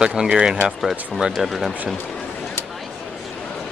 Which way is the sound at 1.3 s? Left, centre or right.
Centre.